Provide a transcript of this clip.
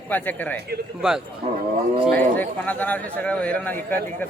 5 acre आहे. बर. एक 50 जणांचे सगळं वैरण इकत इकत.